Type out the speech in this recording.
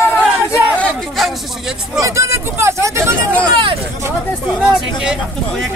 Τι κάνεις εσύ, γιατί Γιατί τον ακουμπάς, γιατί τον ακουμπάς.